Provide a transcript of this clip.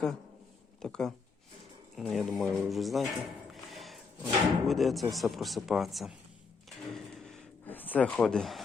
Така. Ну, я думаю, ви вже знаєте. От, буде це все просипатися. Це ходить.